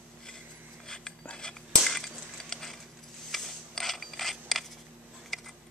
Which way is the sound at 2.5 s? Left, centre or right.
Centre.